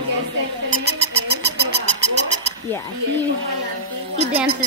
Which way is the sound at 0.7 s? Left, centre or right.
Right.